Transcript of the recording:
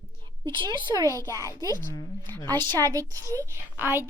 Üçüncü soruya geldik. Evet. Aşağıdaki.